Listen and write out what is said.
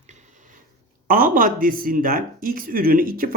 A maddesinden X ürünü iki